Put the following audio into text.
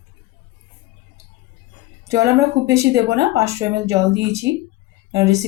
জল আমরা খুব বেশি দেবো না, 500 ml জল দিয়েছি। কারণ।